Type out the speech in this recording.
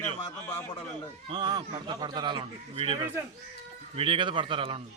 మాత్రం బాగా పడాలండి. పడతారు, పడతారు, అలా ఉండు. వీడియో పెడతారు, వీడియో కదా పడతారు, అలా ఉండు.